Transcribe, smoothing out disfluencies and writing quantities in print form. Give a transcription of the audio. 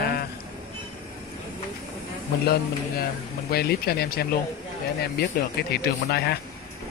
Mình lên mình quay clip cho anh em xem luôn để anh em biết được cái thị trường bên đây ha.